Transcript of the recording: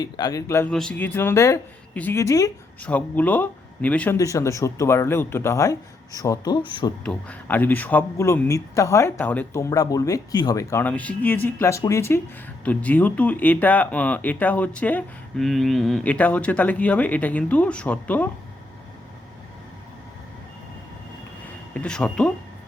আগের ক্লাসগুলো শিখিয়েছি তোমাদের, কি শিখিয়েছি? সবগুলো নিবেশন দৃষ্টান্ত সত্য বার হলে উত্তরটা হয় শত সত্য। আর যদি সবগুলো মিথ্যা হয় তাহলে তোমরা বলবে কি হবে, কারণ আমি শিখিয়েছি, ক্লাস করিয়েছি। তো যেহেতু এটা হচ্ছে তাহলে কি হবে? এটা কিন্তু সত্য, এটা সত্য।